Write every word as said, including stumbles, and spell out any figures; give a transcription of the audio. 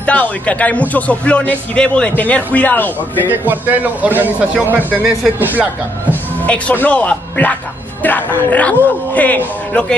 Y que acá hay muchos soplones y debo de tener cuidado. ¿De qué cuartel o organización pertenece tu placa? Exonova, placa, trata, rata, G. Lo que